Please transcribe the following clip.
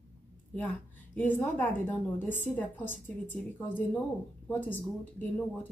Yeah, it's not that they don't know. They see the positivity because they know what is good. They know what